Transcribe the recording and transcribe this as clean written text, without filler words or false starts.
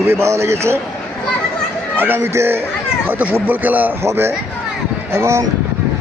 খুবই ভালো লেগেছে। আগামীতে হয়তো ফুটবল খেলা হবে এবং।